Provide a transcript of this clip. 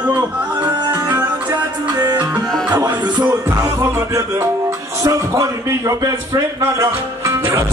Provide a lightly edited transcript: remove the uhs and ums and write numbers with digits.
Why you so down for my baby? Stop calling me your best friend, nana.